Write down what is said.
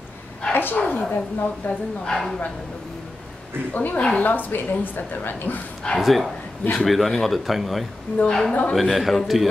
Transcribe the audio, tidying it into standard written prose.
Actually, he doesn't normally run on the wheel. Only when he lost weight, then he started running. Is it? You should be running all the time, right? No, no. When they're healthy.